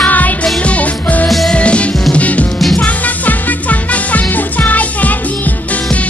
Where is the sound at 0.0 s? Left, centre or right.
Left.